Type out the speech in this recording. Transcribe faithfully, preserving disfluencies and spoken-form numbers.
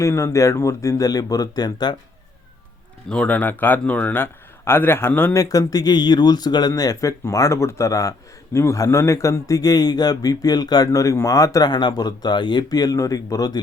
ಇನ್ನೊಂದು ಎರಡು ಮೂರು ದಿನದಲ್ಲಿ ಬರುತ್ತೆ ಅಂತ ನೋಡೋಣ, ಕಾದು ನೋಡೋಣ. ಆದರೆ ಹನ್ನೊಂದನೇ ಕಂತಿಗೆ ಈ ರೂಲ್ಸ್ಗಳನ್ನು ಎಫೆಕ್ಟ್ ಮಾಡಿಬಿಡ್ತಾರಾ? ನಿಮ್ಗೆ ಹನ್ನೊಂದನೇ ಕಂತಿಗೆ ಈಗ B P L ಕಾರ್ಡ್ನವ್ರಿಗೆ ಮಾತ್ರ ಹಣ ಬರುತ್ತಾ, ಎ ಪಿ ಎಲ್ನವ್ರಿಗೆ ಬರೋದಿಲ್ಲ?